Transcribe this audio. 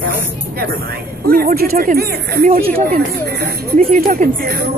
Never mind. Let me hold your tokens. Let me hold your tokens. Let me see your tokens.